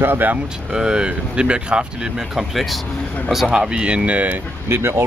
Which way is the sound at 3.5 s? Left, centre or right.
Centre.